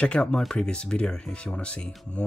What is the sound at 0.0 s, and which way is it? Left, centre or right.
Speech, centre.